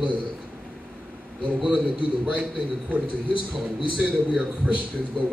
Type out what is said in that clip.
Blood, that are willing to do the right thing according to his calling. We say that we are Christians, but